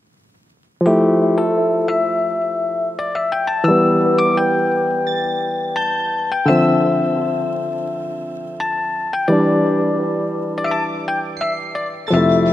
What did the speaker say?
(no speech)